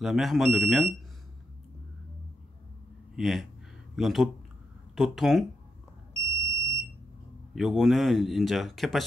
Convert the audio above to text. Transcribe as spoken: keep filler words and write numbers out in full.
다음에 한번 누르면, 예, 이건 도, 도통, 요거는 이제 capaci.